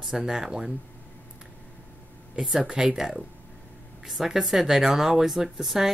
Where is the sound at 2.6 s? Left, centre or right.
Centre.